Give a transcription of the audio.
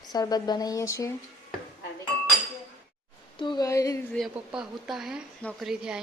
શરબત બનાવીએ છીએ. તો ગાઈઝ, ये પપ્પા હોતા હે નોકરીથી.